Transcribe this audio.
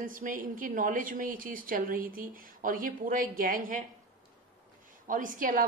में, इनकी नॉलेज में ये चीज़ चल रही थी और ये पूरा एक गैंग है। और इसके अलावा।